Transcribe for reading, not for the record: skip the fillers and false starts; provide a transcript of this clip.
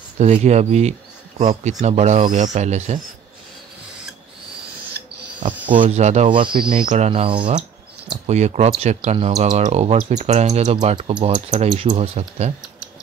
तो देखिए अभी क्रॉप कितना बड़ा हो गया पहले से। आपको ज़्यादा ओवरफिट नहीं कराना होगा, आपको ये क्रॉप चेक करना होगा। अगर ओवरफिट कराएंगे तो बर्ड को बहुत सारा इशू हो सकता है।